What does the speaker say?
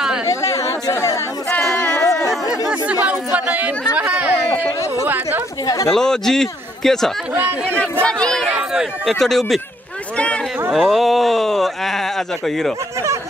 Hello जी, के छ? एकचोटि उभि। ओ आजको हिरो।